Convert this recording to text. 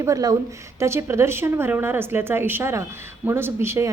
लावून त्याचे प्रदर्शन भरवणार असल्याचा इशारा मनोज भिशे.